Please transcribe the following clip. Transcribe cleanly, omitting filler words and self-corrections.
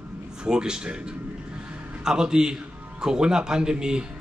Vorgestellt. Aber die Corona-Pandemie